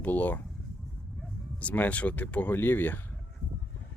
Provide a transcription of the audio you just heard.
Було зменшувати поголів'я.